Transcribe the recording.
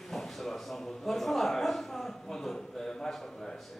Uma observação, voltando Pode falar, atrás, pode falar. Quando, mais para trás.